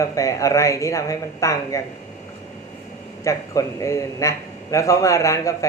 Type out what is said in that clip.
าแฟอะไรที่ทำให้มันต่างจากคนอื่นนะ แล้วเขามาร้านกาแฟ